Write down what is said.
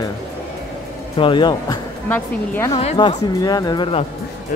Se me ha olvidado. Maximiliano es, ¿no? Maximiliano, es verdad.